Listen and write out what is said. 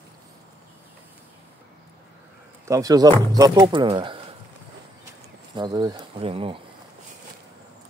Там все затоплено. Надо, блин, ну.